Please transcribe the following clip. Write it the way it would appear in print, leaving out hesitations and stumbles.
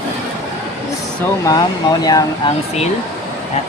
So ma'am, mao niya ang seal. At